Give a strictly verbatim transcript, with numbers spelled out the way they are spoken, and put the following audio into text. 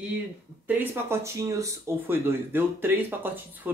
E três pacotinhos, ou foi dois? Deu três pacotinhos, foram.